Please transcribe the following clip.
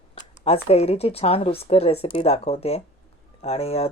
आज कैरीची छान रुचकर रेसिपी दाखवते आणि.